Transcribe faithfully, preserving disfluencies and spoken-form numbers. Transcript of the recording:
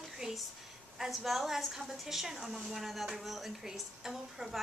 Increase, as well as competition among one another will increase and will provide.